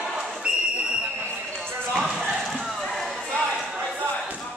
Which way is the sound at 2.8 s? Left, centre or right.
Centre.